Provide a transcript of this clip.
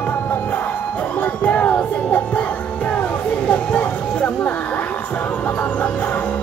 My girls in the back, girls in the back. Drama.